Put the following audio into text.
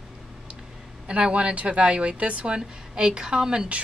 And I wanted to evaluate this one. A common